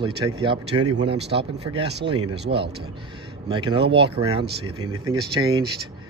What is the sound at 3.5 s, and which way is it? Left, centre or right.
Speech, centre.